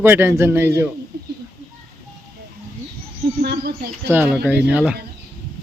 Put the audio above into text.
કોઈ ટેન્શન નહીં જો. ચાલો, કઈ નહીં, હાલો.